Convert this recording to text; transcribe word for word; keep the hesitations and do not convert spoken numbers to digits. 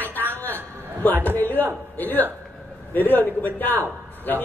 ายตังค์อ่ะ หมายถึงในเรื่อง ในเรื่อง ในเรื่องนี่กูเป็นเจ้า เหรอ